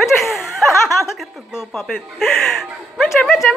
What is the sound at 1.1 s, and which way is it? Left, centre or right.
A woman's voice, centre.